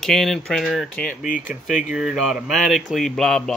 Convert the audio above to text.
Canon printer can't be configured automatically, blah, blah,